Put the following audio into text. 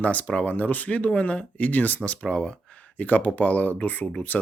Одна справа не розслідувана. Єдина справа, яка попала до суду, це